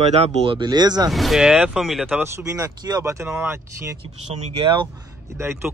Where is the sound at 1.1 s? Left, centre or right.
Centre.